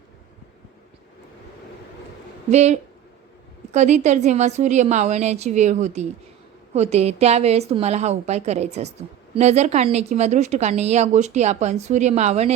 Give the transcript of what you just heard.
वेळ कधी तर जेव्हा सूर्य मावळण्याची वेळ होते त्यावेळेस तुम्हाला हा उपाय करायचा असतो. नजर काढणे किंवा दृष्ट काढणे या गोष्टी आपण सूर्य मावळण्या.